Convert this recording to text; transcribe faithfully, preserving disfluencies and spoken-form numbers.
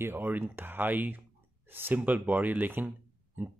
और इंतहाई simple body, लेकिन।